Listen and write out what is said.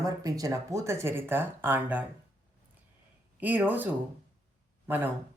సమర్పించిన పూత చరిత ఆండాళ్. ఈరోజు మనం